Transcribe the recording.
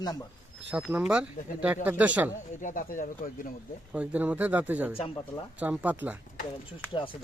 Number. 7 number, এটা একটা দেশাল। এটা দাঁতে যাবে কয়েকদিনের মধ্যে। কয়েকদিনের মধ্যে দাঁতে যাবে। চাম পাতলা। চাম পাতলা। দেখেন সুস্থ আছে।